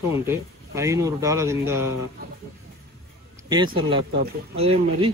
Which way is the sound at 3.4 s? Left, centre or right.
Centre.